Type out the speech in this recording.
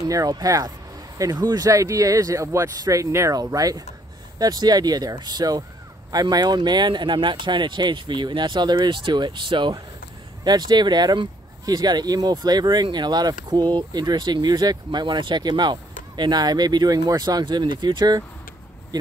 Narrow path. And whose idea is it of what's straight and narrow, right? That's the idea there. So I'm my own man, and I'm not trying to change for you, and that's all there is to it. So that's David Adam. He's got an emo flavoring and a lot of cool, interesting music. Might want to check him out. And I may be doing more songs with him in the future.